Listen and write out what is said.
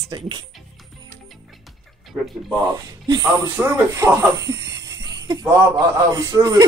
Scripted Bob. I'm assuming Bob, I'm assuming.